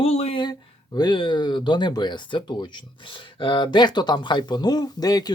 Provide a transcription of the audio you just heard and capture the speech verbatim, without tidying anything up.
Ви до небес, це точно. Е, Дехто там хайпанув, деякі.